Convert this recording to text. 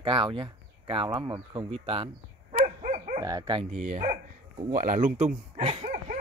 Cao nhá, cao lắm mà không vít tán. Để cành thì cũng gọi là lung tung.